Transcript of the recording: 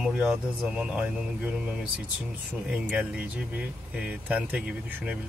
Yağmur yağdığı zaman aynanın görünmemesi için su engelleyici bir tente gibi düşünebilirsiniz.